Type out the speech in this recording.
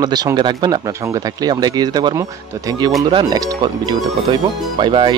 আপনাদের সঙ্গে থাকবেন, আপনার সঙ্গে থাকলেই আমরা এগিয়ে যেতে পারবো। তো thank you বন্ধুরা, নেক্সট ভিডিওতে কথা হইব। Bye bye.